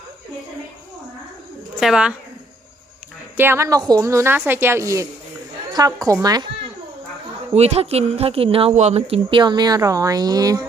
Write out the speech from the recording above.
ใช่ปะแจวมันมาขมหนูน่าใส่แจวอีก ชอบขมไหมอุ้ยถ้ากินเนื้อวัวมันกินเปรี้ยวไม่อร่อย